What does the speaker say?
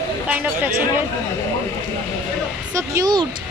Kind of touching it. So cute.